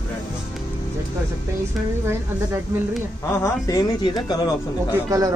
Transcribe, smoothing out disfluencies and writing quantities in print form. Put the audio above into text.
Brand का। Check कर सकते हैं। इसमें भी भाई अंदर नेट मिल रही है। हाँ हाँ, सेम ही चीज़ है, कलर ऑप्शन दिखा रहा हूँ आपको। Okay, colour.